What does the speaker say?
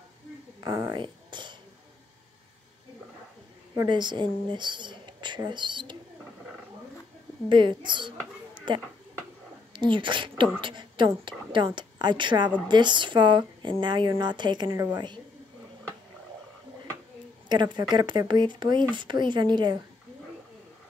Alright. What is in this chest? Boots. That you don't. I traveled this far and now you're not taking it away. Get up there, get up there, breathe, breathe, breathe, I need air.